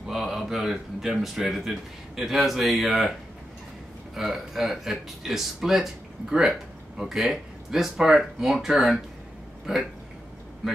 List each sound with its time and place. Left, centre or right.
0.0 s speech: centre